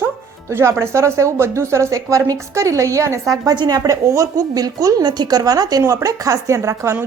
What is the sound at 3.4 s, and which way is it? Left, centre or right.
Speech, right.